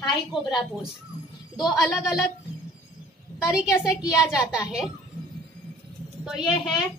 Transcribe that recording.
High cobra pose दो अलग अलग तरीके से किया जाता है। तो ये है।